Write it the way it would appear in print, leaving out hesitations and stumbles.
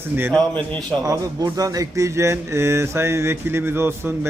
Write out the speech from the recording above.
Diyelim. Amin inşallah. Abi buradan ekleyeceğin sayın vekilimiz olsun,